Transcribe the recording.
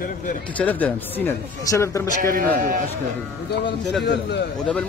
3000 درهم، 60000. 3000 درهم باش كارين. اش كارين؟ ودابا المشكلة. ودابا.